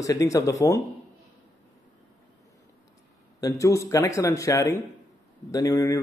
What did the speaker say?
Settings of the phone, then choose connection and sharing. Then you need